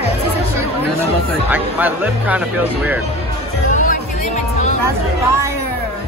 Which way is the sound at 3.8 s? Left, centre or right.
Left.